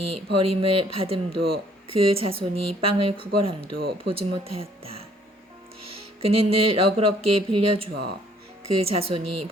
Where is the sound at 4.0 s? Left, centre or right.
Right.